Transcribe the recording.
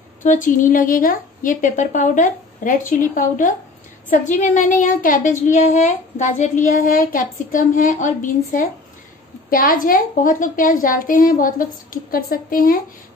थोड़ा चीनी लगेगा। ये pepper powder, red chilli powder. सब्जी में मैंने यहाँ कैबेज लिया है, गाजर लिया है, कैप्सिकम है और बीन्स है, प्याज है। बहुत लोग प्याज डालते हैं, बहुत लोग स्किप कर सकते हैं।